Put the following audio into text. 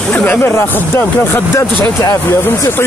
المعمل راه خدام، كان خدام تشعلت العافية، فهمتي.